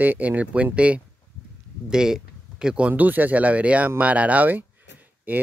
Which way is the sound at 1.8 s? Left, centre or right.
Centre.